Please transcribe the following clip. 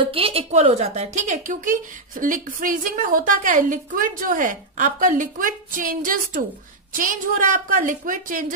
के इक्वल हो जाता है, ठीक है। क्योंकि फ्रीजिंग में होता क्या है, लिक्विड जो है आपका, liquid changes to, change हो रहा है आपका, लिक्विड।